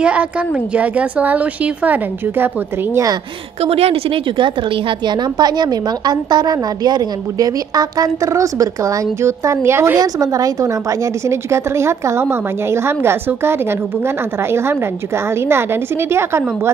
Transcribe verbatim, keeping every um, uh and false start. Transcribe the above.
Dia akan menjaga selalu Syifa dan juga putrinya. Kemudian di sini juga terlihat ya, nampaknya memang antara Nadia dengan Bu Dewi akan terus berkelanjutan ya. Kemudian sementara itu nampaknya di sini juga terlihat kalau mamanya Ilham nggak suka dengan hubungan antara Ilham dan juga Alina, dan di sini dia akan membuat